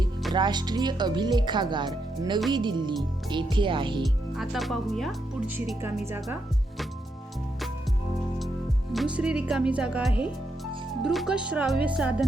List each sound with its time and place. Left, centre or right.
0.3 s speech: centre
4.0 s speech: centre
8.9 s speech: centre